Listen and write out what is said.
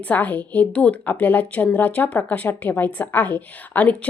आहे. हे दूध आपल्याला चंद्राच्या प्रकाशात ठेवायचं आहे आणि.